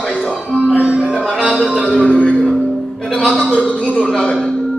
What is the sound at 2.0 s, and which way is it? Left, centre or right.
Speech, left.